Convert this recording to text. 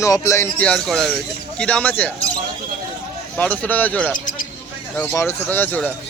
Offline pair করা রয়েছে। কি দাম আছে? 1200 টাকা জোড়া। দেখো, 1200 টাকা জোড়া।